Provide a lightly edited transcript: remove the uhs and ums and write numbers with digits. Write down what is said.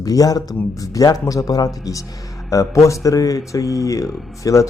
Більярд, в більярд можна пограти, якісь постери цієї фіолетової.